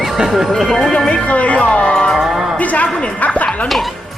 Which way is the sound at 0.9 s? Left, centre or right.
Left.